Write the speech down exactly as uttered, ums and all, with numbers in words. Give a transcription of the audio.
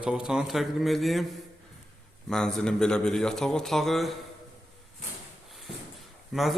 Yataq otağını təqdim edeyim. Mənzilin belə bir yataq otağı. Mənzil.